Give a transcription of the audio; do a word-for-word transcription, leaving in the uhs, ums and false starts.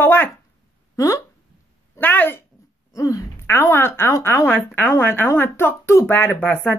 What? Hmm? Now, I want, I want, I want, I want, I want to talk too bad about something.